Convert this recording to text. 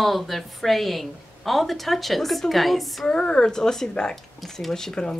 All the fraying, all the touches, Look at the guys. Little birds. Oh, let's see the back. Let's see what she put on.